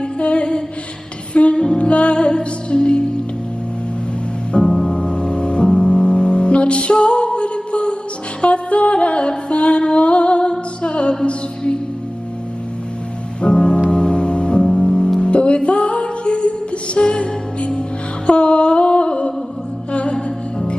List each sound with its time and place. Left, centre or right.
0.2 s music: left
1.6 s music: left
1.9 s music: left
4.5 s music: left
13.4 s music: left